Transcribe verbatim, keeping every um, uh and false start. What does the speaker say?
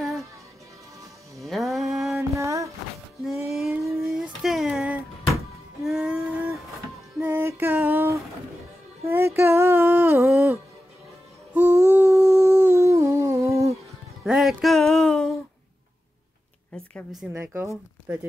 Na na na stand. Na, let go, let go. Ooh, let go. I just kept singing let go, but.